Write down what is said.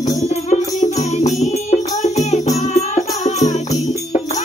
दुल्हन बनी भोले बाबा की।